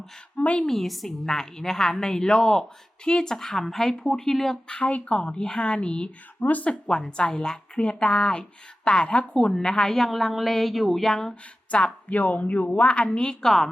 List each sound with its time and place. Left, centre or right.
0.3 s a woman's voice: left
0.6 s a woman's voice: centre
4.7 s a woman's voice: left
6.4 s speech: left
6.7 s a woman's voice: centre
9.5 s a woman's voice: centre
10.1 s a woman's voice: centre
11.7 s a woman's voice: left; by 13.7 s centre